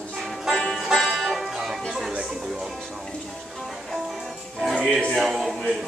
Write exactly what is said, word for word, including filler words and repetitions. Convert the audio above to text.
Making sure they can do all the songs. I guess y'all want me to.